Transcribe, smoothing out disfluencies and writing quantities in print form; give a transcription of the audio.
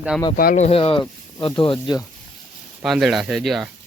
આમાં પાલો છે અધો જ, જો પાંદડા છે જો આ.